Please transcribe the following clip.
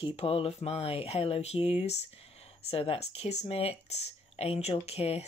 Keep all of my Halo Hues. So that's Kismet, Angel Kiss,